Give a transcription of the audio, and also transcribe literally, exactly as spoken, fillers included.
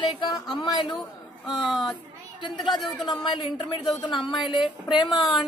లేక అమ్మాయిలు, tenth class చదువుతున్న అమ్మాయిలు, ఇంటర్మీడియట్ చదువుతున్న అమ్మాయిలే ప్రేమ.